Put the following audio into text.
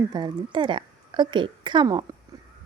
പറഞ്ഞു തരാം. Okay, come on.